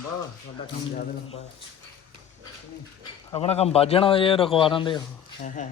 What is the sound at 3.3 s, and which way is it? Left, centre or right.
A man's voice, centre.